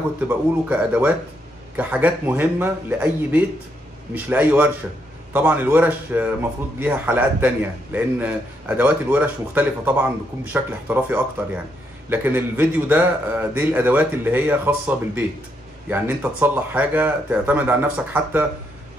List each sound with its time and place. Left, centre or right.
0.3 s a man's voice: centre